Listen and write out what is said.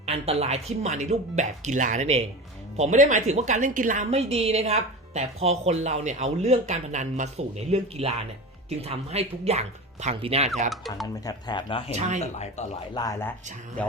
อันตรายที่มาในรูปแบบกีฬานั่นเอง ผมไม่ได้หมายถึงว่าการเล่นกีฬาไม่ดีนะครับ แต่พอคนเราเนี่ยเอาเรื่องการพนันมาสู่ในเรื่องกีฬาเนี่ย จึงทำให้ทุกอย่างพังพินาศครับ พังกันเป็นแถบๆเนาะเห็น ใช่ หลายต่อหลายรายแล้ว ใช่ เดี๋ยว